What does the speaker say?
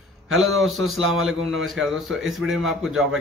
Hello दोस्तों, अस्सलाम वालेकुम, नमस्कार दोस्तों। इस वीडियो में आपको जॉब।